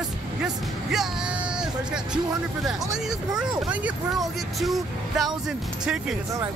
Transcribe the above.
Yes, yes, yes! I just got 200 for that. All I need is Pearl. If I can get Pearl, I'll get 2,000 tickets. All right,